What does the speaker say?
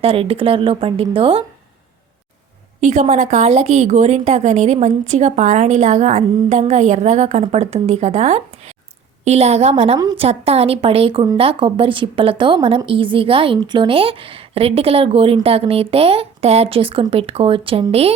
Red కలర్లో పండిందో. ఇక మన కాళ్ళకి ఈ గోరింటాకు అనేది మంచిగా పారాణిలాగా అందంగా ఎర్రగా కనపడుతుంది కదా. ఇలాగా మనం చెత్త అని పడేయకుండా కొబ్బరి చిప్పలతో మనం ఈజీగా ఇంట్లోనే రెడ్ కలర్ గోరింటాకునైతే తయారు చేసుకొని పెట్టుకోవచ్చండి.